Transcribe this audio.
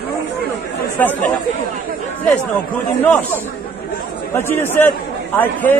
Bethlehem. There's no good in north. But Jesus said, I came.